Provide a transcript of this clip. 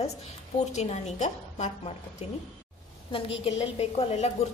ಪೂರ್ತಿ ನಾನೀಗ ಮಾರ್ಕ್ ಮಾಡ್ಕೊತೀನಿ. ನನಗೀಗ ಎಲ್ಲೆಲ್ಲಿ ಬೇಕೋ ಅಲ್ಲೆಲ್ಲ ಗುರುತು.